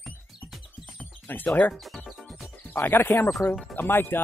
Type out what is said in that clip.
Are you still here? All right, I got a camera crew, I'm mic'd up.